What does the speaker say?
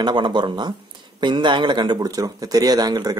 என்ன பண்ண போகிறோம்னா, இப்போ இந்த ஆங்கிளை கண்டுபிடிச்சிரும். இந்த தெரியாத ஆங்கிள் இருக்கு.